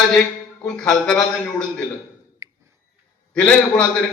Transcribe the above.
एकूण खासदारांना निवडून दिलं, दिलंय ना कुणाला तरी?